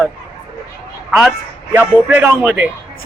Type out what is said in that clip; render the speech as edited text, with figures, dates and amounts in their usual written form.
आज या बोपेगावमध्ये.